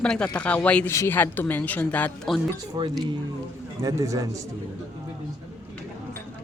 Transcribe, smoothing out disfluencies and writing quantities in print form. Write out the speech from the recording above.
Ba nagtataka why she had to mention that on It's for the netizens to.